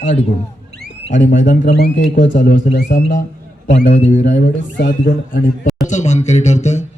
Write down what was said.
8 गुण. आणि मैदान क्रमांक 1 वर चालू असलेला सामना पांडवदेवी रायवाडे 7 गुण आणि 5 मानकरी ठरतोय.